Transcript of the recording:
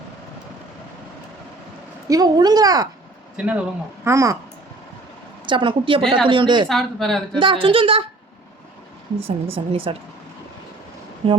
இவ உழுங்குறா. சின்னது விழுங்கும். ஆமா, சாப்பன குட்டியா போட்டா துளியுண்டு. சாப்பிட்டு பாரு அதுக்கு. இந்தா சுஞ்சு, இந்தா. இந்த சாமி, இந்த சாமி, நீ சாப்பிடு.